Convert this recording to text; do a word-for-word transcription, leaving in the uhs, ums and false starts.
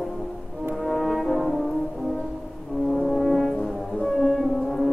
(no speech)